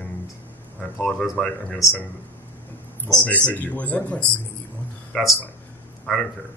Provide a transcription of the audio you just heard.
And I apologize, Mike. I'm going to send the snakes at you. Boys I like sneaky one. That's fine. I don't care.